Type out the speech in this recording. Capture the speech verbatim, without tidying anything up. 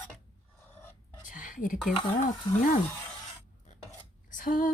자, 이렇게 해서 두면 서.